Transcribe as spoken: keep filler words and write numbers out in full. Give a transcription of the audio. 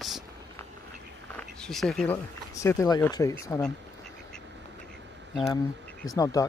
Should see if you like, see if they like your treats. Hold on. Um, it's not duck.